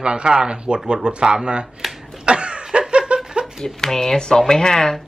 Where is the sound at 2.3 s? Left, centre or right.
Right.